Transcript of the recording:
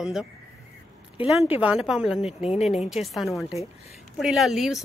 ఉందో. ఇలాంటి వానపాములన్నింటినీ నేను ఏం చేస్తాను అంటే, ఇప్పుడు ఇలా లీవ్స్